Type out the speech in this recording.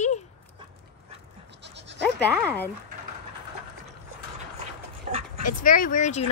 They're bad. It's very weird you